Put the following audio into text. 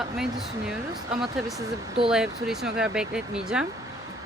Yapmayı düşünüyoruz ama tabii sizi dolu ev turu için o kadar bekletmeyeceğim.